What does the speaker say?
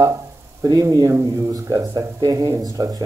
Premium use कर सकते हैं। इंस्ट्रक्शन।